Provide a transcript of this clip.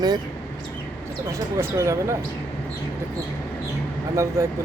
এটা ভাষা প্রকাশ করা যাবে না, এটা খুব আনন্দদায়ক।